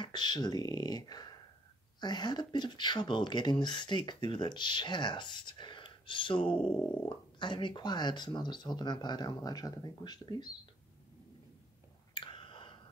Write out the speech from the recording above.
Actually, I had a bit of trouble getting the stake through the chest, so I required some others to hold the vampire down while I tried to vanquish the beast.